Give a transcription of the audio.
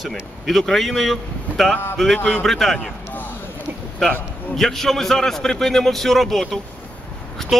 Від Україною та Великою Британією. Так, якщо ми зараз припинимо всю роботу, хто